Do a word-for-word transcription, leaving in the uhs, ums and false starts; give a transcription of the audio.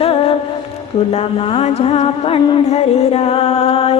तुला माझ्या पंढरीराया.